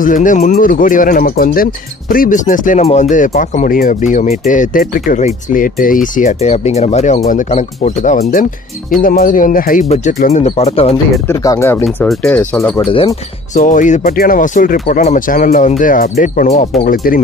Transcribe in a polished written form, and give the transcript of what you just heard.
300 கோடி வரை நமக்கு வந்து ப்ரீ பிஸ்னஸ்லேயே நம்ம வந்து பார்க்க முடியும். எப்படியுமேட்டு தேட்ரிக்கல் ரைட்ஸ்லேட்டு ஈஸியாட்டு அப்படிங்கிற மாதிரி அவங்க வந்து கணக்கு போட்டு தான் வந்து இந்த மாதிரி வந்து ஹை பட்ஜெட்டில் வந்து இந்த படத்தை வந்து எடுத்திருக்காங்க அப்படின்னு சொல்லிட்டு சொல்லப்படுது. ஸோ இது பற்றியான வசூல் ரிப்போர்ட்லாம் நம்ம சேனலில் வந்து அப்டேட் பண்ணுவோம். அப்போ உங்களுக்கு தெரியும்.